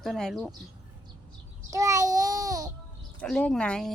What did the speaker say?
ตัวไหนลูก ตัวเลข ตัวเลขไหน?